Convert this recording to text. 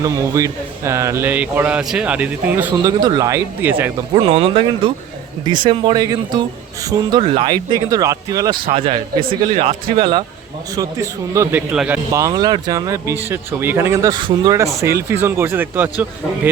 মুভির এ করা আছে। আর এদিকে কিন্তু সুন্দর কিন্তু লাইট দিয়েছে একদম পুরো নন্দনটা কিন্তু ডিসেম্বরে কিন্তু সুন্দর লাইট দিয়ে কিন্তু রাত্রিবেলা সাজায়। বেসিক্যালি রাত্রিবেলা সত্যি সুন্দর দেখতে লাগে। বাংলার জানায় বিশ্বের ছবি। এখানে কিন্তু সুন্দর একটা সেলফি জোন করেছে, দেখতে পাচ্ছ।